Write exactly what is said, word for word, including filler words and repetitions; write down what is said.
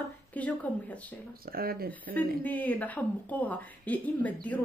كي جاوك أمي هاد الشيلات؟ فنين حمقوها. يا اما ديروا.